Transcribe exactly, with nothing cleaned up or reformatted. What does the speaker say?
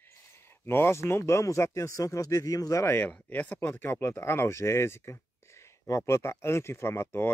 Nós não damos a atenção que nós devíamos dar a ela. Essa planta aqui é uma planta analgésica, é uma planta anti-inflamatória.